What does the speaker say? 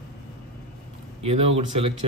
ఏదో ఒకటి సెలెక్ట్.